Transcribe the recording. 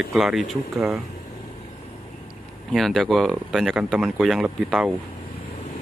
Klari juga. Ya, nanti aku tanyakan temanku yang lebih tahu.